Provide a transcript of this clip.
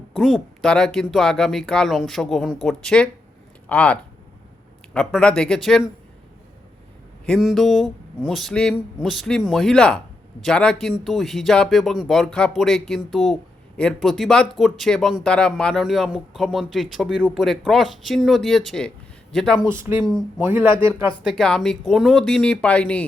Group তারা কিন্তু আগামীকাল অংশগ্রহণ করছে। আর আপনারা দেখেছেন হিন্দু, মুসলিম, মুসলিম মহিলা যারা কিন্তু হিজাব এবং বরখা পরে কিন্তু এর প্রতিবাদ করছে এবং তারা মাননীয় মুখ্যমন্ত্রীর ছবির উপরে ক্রস চিহ্ন দিয়েছে, যেটা মুসলিম মহিলাদের কাছ থেকে আমি কোনো দিনই পাইনি।